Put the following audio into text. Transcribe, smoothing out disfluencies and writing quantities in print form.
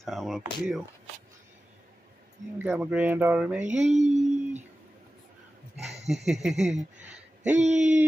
Time with Uncle Bill. You got my granddaughter, man. Hey. Hey.